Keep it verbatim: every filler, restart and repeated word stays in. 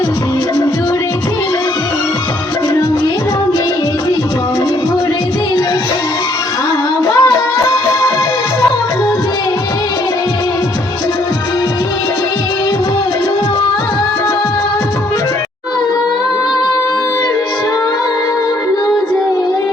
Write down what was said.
দিন দূরে ছিল যে, রঙে রঙে এ জীবন ভরে দিল সে। আমার স্বপ্ন যে সত্যি হলো আজ। স্বপ্ন যে।